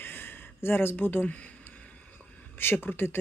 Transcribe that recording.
Зараз буду ще крутити.